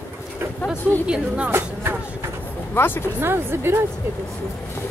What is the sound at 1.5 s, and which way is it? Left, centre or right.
Speech, right.